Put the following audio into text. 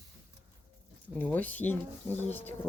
І ось їсть.